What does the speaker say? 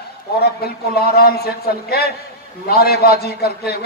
और अब बिल्कुल आराम से चल के नारेबाजी करते हुए।